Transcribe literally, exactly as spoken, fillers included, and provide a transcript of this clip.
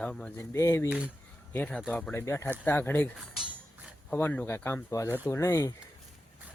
ધાબામાં જઈને બેહવી. હેઠા તો આપણે બેઠા જ તા ઘડીક. હવાનું કાંઈ કામ તો આજ હતું નહીં.